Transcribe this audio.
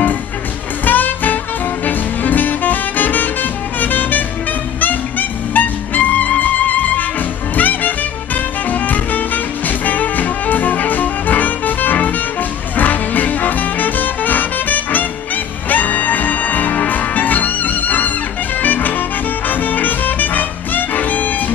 (no speech)